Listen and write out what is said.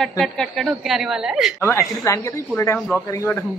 Cut cut cut cut होके आने वाला है। हम एक्चुअली प्लान किया था कि पूरे टाइम हम ब्लॉग करेंगे, बट हम।